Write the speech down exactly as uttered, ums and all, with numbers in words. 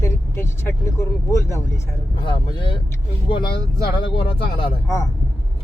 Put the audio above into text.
तरी त्याची छाटणी करून गोल धावली सर. हा, म्हणजे गोला, झाडाला गोला चांगला आलाय. हा.